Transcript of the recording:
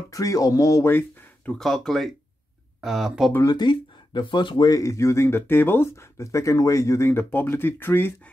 Three or more ways to calculate probability. The first way is using the tables. The second way is using the probability trees.